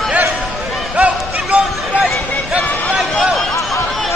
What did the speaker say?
Yes. Go. Keep going to the right. Yes, to the right. Go.